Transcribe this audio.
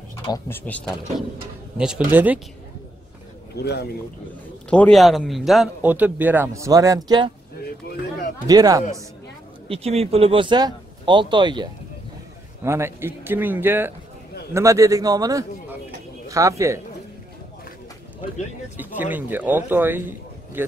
65 talik. Nech pul dedik? 4,5 ming o'tib. 4,5 mingdan o'tib beramiz. Variantga beramiz. 2000 puli bo'lsa 6 oyga. Mana 2000 ga nima dedik nomini? Xafe. 2000 ga 6 oyga.